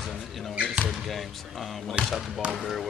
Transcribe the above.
In certain games when they shot the ball very well.